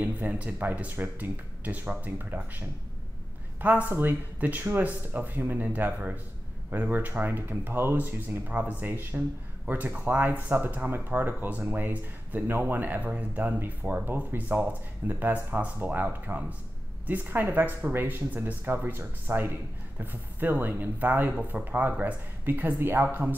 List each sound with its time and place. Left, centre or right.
0.0 s speech: centre
3.6 s speech: right